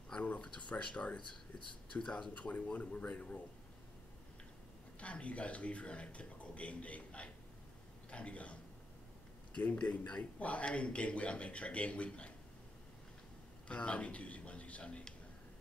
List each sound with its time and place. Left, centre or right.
0.4 s speech: left
2.3 s speech: left
5.0 s a man's voice: left
13.7 s speech: left